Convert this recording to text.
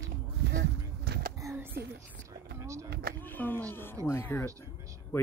I want to see this. Oh my god. I want to hear it.